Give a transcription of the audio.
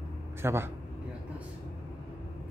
Siapa? Di atas.